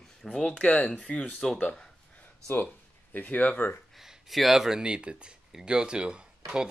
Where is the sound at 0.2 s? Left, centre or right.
Centre.